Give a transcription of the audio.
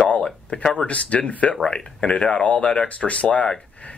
It. The cover just didn't fit right, and it had all that extra slag.